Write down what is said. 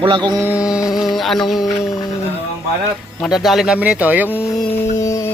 Ko lang kung anong Ang banat. Madadali namin ito. Yung